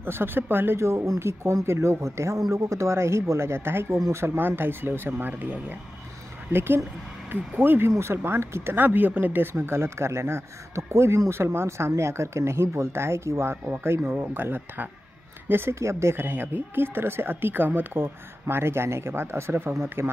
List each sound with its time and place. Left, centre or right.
0.0 s speech: right
0.7 s speech: right
6.5 s speech: right
14.0 s speech: right
15.7 s speech: right